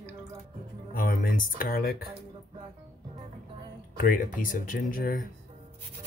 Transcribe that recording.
Our minced garlic. Grate a piece of ginger.